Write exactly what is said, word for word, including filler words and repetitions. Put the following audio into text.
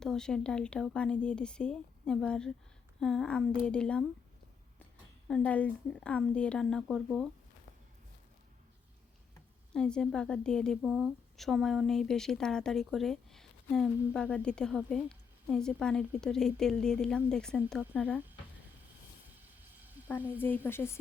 তো সে ডালটাও পানি দিয়ে দিছি। এবার আম দিয়ে দিলাম। ডাল আম দিয়ে রান্না করব। এই যে বাগার দিয়ে দিব, সময়ও নেই বেশি, তাড়াতাড়ি করে বাগার দিতে হবে। এই যে পানির ভিতরে এই তেল দিয়ে দিলাম, দেখছেন তো আপনারা। পানি যেই পাশে।